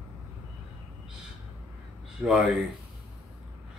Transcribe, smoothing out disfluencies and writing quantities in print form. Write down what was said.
Rồi.